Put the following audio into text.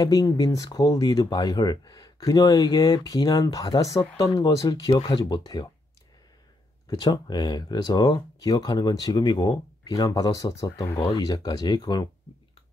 Having been scolded by her. 그녀에게 비난 받았었던 것을 기억하지 못해요. 그쵸? 예, 그래서 기억하는 건 지금이고 비난 받았었던 것 이제까지 그걸.